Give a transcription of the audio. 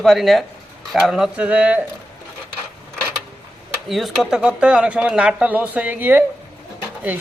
পারি না, কারণ হচ্ছে যে ইউজ করতে করতে অনেক সময় নাটটা লুজ হয়ে গিয়ে এই।